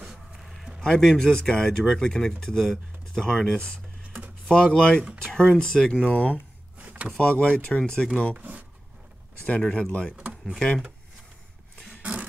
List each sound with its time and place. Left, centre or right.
0.4 s a sound: centre
0.8 s speech: centre
6.0 s speech: left
6.3 s drawer open or close: right
7.2 s speech: left
8.4 s a sound: right
9.5 s speech: left
11.9 s dog: right